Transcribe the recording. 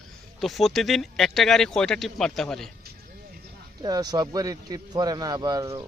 তো প্রতিদিন একটা গাড়ি কয়টা টিপ মারতে পারে? সব গাড়ি টিপ পরে না, আবার।